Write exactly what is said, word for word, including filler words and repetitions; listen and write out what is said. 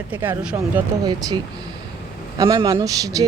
থেকে আরও সংযত হয়েছি। আমার মানুষ যে।